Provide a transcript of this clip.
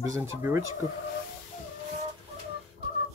Без антибиотиков.